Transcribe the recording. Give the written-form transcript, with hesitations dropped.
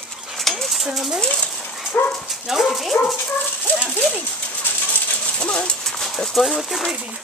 Hi, Summer. No, your baby. Oh, your baby. Come on. Let's go in with your baby.